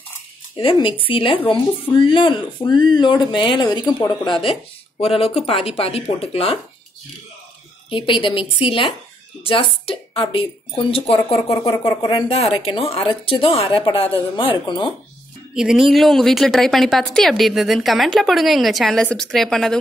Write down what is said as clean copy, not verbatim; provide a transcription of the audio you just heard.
இதை மிக்சியில் ரொம்ப ஃபுல் லோடு மேலே வரைக்கும் போடக்கூடாது, ஓரளவுக்கு பாதி பாதி போட்டுக்கலாம். இப்போ இதை மிக்சியில் ஜஸ்ட் அப்படி கொஞ்சம் கொர கொர கொர கொர கொர கொரன்னு தான் அரைக்கணும். அரைச்சதும் அரைப்படாததுமா இருக்கணும். இது நீங்களும் உங்கள் வீட்டில் ட்ரை பண்ணி பார்த்துட்டு எப்படி இருந்ததுன்னு கமெண்ட்ல போடுங்க. எங்கள் சேனலை சப்ஸ்கிரைப் பண்ணாதவங்க.